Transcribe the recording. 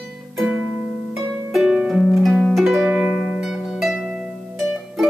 (no speech)